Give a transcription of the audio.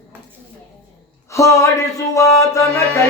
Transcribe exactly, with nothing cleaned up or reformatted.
ಹಾಡಿಸುವಾತನ ಕೈ.